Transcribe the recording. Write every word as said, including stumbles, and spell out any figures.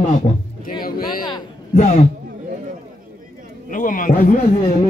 Makwa. Sawa. Waziwazi.